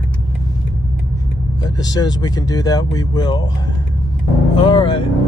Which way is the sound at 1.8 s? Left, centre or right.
Centre.